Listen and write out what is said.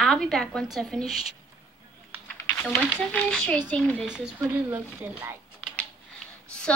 I'll be back once I finish. And once I finish tracing, this is what it looked like. So.